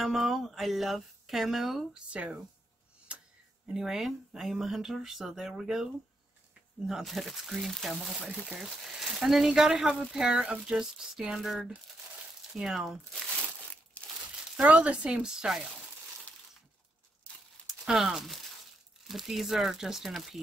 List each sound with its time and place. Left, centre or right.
0.0 s speech: centre
2.0 s speech: centre
3.1 s a sound: centre
3.6 s speech: centre
13.4 s crumpling: centre
14.2 s speech: centre
17.6 s speech: centre